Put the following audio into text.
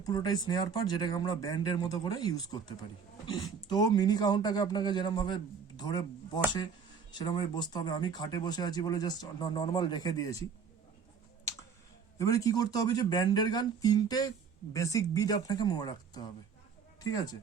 পুরোটাই snare part, যেটাকে আমরা ব্যান্ডের মতো করে ইউজ করতে পারি। তো মিনি কাহনটাকে আপনাকে যেরকমভাবে ধরে বসে সেরকমভাবে বসতে হবে। আমি খাটে বসে আছি বলে জাস্ট নর্মাল রেখে দিয়েছি। এবারে কি করতে হবে যে ব্যান্ডের গান তিনটে বেসিক বিট আপনাকে মনে রাখতে হবে, ঠিক আছে?